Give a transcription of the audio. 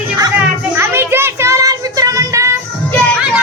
आम्ही जय सेवालाल मित्र मंडळ. जय.